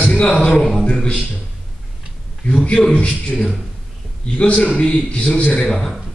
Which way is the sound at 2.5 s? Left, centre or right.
Left.